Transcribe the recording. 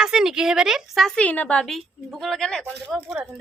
চাচি নাকি হেবারির চাচি না ভাবি? বুকলে গেলে কোন যাব পুরা।